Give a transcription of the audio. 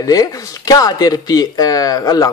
Caterpie, allora.